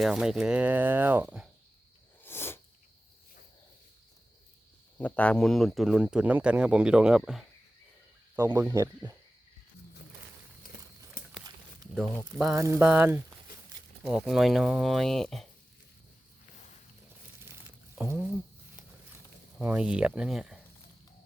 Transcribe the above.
แล้วมาอีกแล้ว มาตาหมุนหลุนจุนหลุนจุนน้ำกันครับผมพี่น้องครับ ลองเบิ่งเห็ด ดอกบานบาน ออกน้อยๆ โอ้ หอยเหยียบนะเนี่ย